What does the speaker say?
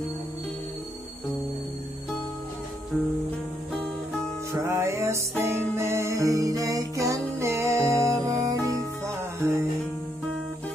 Try as they may, they can never define.